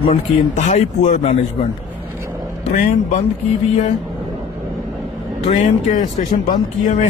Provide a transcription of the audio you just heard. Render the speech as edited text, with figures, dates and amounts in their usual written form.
की इंतहाई poor management. Train बंद की हुई है, ट्रेन के स्टेशन बंद किए हुए।